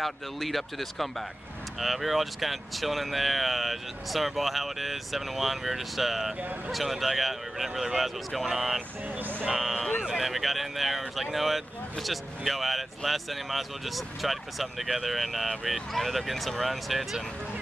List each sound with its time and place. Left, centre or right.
0.0 s speech: centre
9.1 s speech: right
9.5 s speech: centre